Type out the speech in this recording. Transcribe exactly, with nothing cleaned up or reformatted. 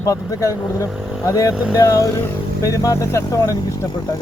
പത്രത്തെക്കാളും കൂടുതലും അദ്ദേഹത്തിന്റെ ആ ഒരു പെരുമാറ്റ ചട്ടമാണ് എനിക്ക് ഇഷ്ടപ്പെട്ടത്.